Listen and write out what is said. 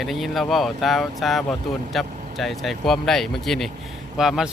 ได้ยินเราเว้าตาซาบ่ตูนจับใจใส่ความได้เมื่อกี้นี่ว่ามา